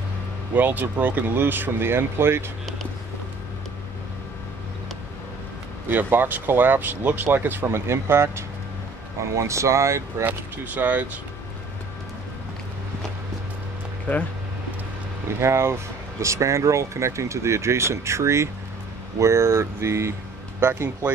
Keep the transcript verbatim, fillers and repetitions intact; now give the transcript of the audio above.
Welds are broken loose from the end plate. We have box collapse. Looks like it's from an impact on one side, perhaps two sides. Okay. We have the spandrel connecting to the adjacent tree where the backing plate